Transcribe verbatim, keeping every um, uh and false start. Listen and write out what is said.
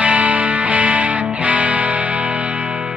(no speech)